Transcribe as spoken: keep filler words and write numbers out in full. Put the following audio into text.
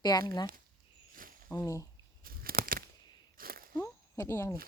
แปลนนะ ตรงนี้ หึเฮ็ดอีหยังนี่